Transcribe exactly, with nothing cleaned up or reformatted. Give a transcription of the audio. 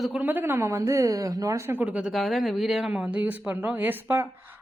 குடும்பத்துக்கு நம்ம வந்து டொனேஷன் கொடுக்கறதுக்காக தான் இந்த வீடியோ நம்ம வந்து யூஸ் பண்ணுறோம். எஸ்பா.